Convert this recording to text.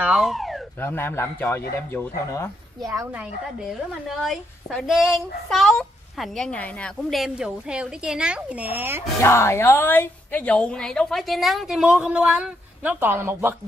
Đâu. Rồi hôm nay em làm trò gì đem dù theo nữa? Dạo này người ta điệu lắm anh ơi, sợ đen, xấu, thành ra ngày nào cũng đem dù theo để che nắng vậy nè. Trời ơi, cái dù này đâu phải che nắng che mưa không đâu anh, nó còn là một vật.